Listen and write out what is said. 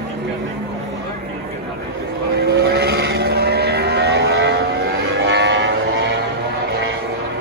(no speech)